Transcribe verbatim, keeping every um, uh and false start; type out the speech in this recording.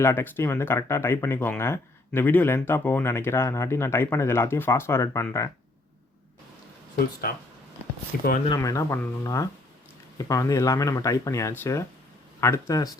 எல்லா டெக்ஸ்ட்டையும் வந்து கரெக்டாக டைப் பண்ணிக்கோங்க. இந்த வீடியோ லென்த்தாக போகும்னு நினைக்கிறேன். அதனாட்டி நான் டைப் பண்ணது எல்லாத்தையும் ஃபாஸ்ட் ஃபார்வர்ட் பண்ணுறேன். Full stop. இப்போ வந்து நம்ம என்ன பண்ணணும்னா, இப்போ வந்து எல்லாமே நம்ம டைப் பண்ணியாச்சு. அடுத்த.